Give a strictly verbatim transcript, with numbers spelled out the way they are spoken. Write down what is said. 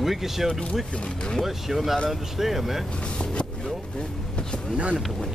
Wicked shall do wickedly, and what shall not understand, man. You know? None of the wicked.